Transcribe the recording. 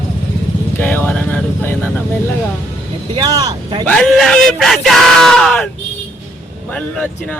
ఇంకా ఎవరని అడుగుతాయిందన్న మెల్లగా. గట్టిగా. పల్లవి ప్రశాంత్ మళ్ళీ వచ్చిన.